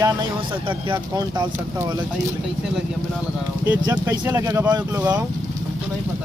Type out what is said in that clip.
क्या नहीं हो सकता, क्या कौन टाल सकता हो अलग चीज। कैसे लगी हमें ना लगा। ये जग कैसे लगेगा भाई, एक लोग आओ। हमको नहीं पता।